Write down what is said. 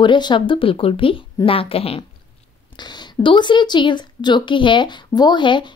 बुरे शब्द बिल्कुल भी ना कहें। दूसरी चीज जो कि है वो है।